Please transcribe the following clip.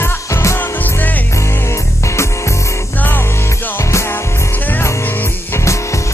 I understand. No, you don't have to tell me.